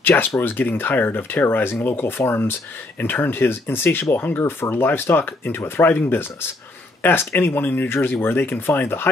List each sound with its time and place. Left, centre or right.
0.0 s speech: left